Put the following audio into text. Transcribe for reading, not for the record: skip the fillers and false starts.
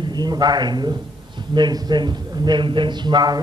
Byen regnede, mens den mellem dens mange.